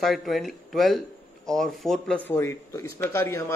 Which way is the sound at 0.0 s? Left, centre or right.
Centre.